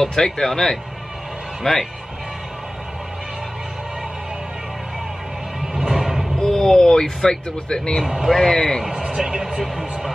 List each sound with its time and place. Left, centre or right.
0.0 s speech: centre
5.6 s music: centre
6.3 s speech: centre
8.0 s a man's voice: centre
8.4 s speech: centre
9.0 s speech: centre
9.6 s speech: centre